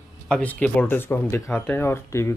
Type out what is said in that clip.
अब इसके वोल्टेज को हम दिखाते हैं और टीवी।